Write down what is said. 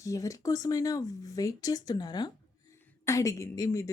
ఎవరి కోసమైనా వెయిట్ చేస్తున్నారా? అడిగింది మిథున.